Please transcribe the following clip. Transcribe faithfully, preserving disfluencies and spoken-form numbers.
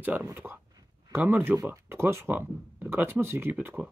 წარმოთქვა. გამარჯობა, თქვა სხვამ და კაცმაც იგივე თქვა.